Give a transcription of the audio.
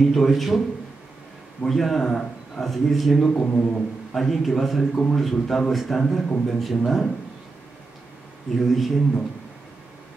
Hecho, voy a seguir siendo como alguien que va a salir como un resultado estándar, convencional. Y yo dije, no.